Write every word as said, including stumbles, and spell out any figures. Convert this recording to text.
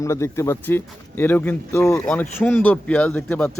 আমরা দেখতে পাচ্ছি, এরও কিন্তু অনেক সুন্দর পেঁয়াজ দেখতে পাচ্ছি।